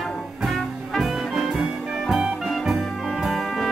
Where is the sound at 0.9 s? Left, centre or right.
Centre.